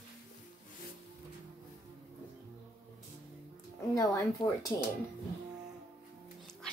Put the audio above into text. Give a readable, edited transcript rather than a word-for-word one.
No, I'm 14.